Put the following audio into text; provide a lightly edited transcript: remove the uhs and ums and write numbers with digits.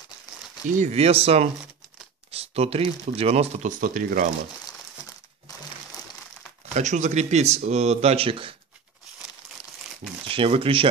И весом 103, тут 90, тут 103 грамма. Хочу закрепить датчик, точнее выключатель.